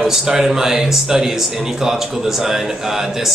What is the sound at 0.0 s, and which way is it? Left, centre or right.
Speech, centre.